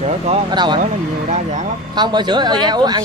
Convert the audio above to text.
Sữa có. Ở đâu ạ? Sữa nó nhiều đa dạng lắm. Không, bơ sữa ở ăn.